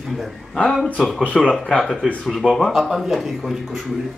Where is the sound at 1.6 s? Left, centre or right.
Centre.